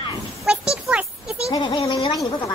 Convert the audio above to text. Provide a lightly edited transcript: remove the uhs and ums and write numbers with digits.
With big force, you see? 可以可以，没关系，你不管。